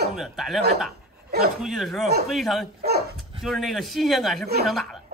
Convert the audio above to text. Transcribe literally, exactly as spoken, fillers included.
聪明，胆量还大。它出去的时候非常，就是那个新鲜感是非常大的。